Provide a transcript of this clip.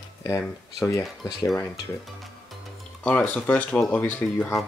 So yeah, let's get right into it. Alright, so first of all, obviously you have